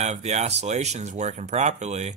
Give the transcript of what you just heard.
Have the oscillations working properly.